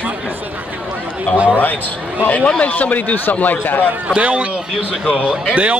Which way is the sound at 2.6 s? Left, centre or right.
Left.